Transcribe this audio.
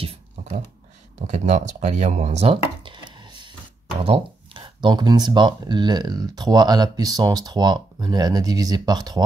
Donc عندنا تبقى ليا moins 1, pardon. Donc بالنسبة ل 3 à la puissance 3، هنا عندنا divisé par 3.